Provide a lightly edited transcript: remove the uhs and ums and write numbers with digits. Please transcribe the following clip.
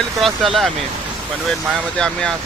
Cross झाला आम्ही पनवेल. माझ्यामते आम्ही.